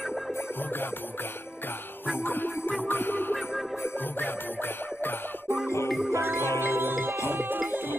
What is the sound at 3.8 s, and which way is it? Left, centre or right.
Music, left.